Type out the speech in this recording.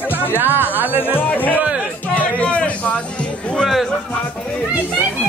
Ja, alle sind cool. Cool.